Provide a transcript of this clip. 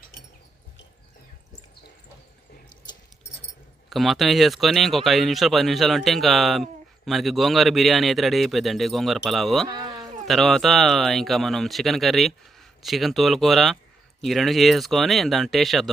ఇంకా మొత్తం వేసేసుకొని ఇంకొక 5 నిమిషాలు 10 నిమిషాలు ఉంటే ఇంకా మనకి గోంగూర బిర్యానీ అయితే రెడీ అయిపోయిందండి, గోంగూర పలావు. తర్వాత ఇంకా మనం chicken curry, chicken తోలుకూర ఈ రెండు చేసేసుకొని దాన్ని టేస్ట్ చేద్దాం.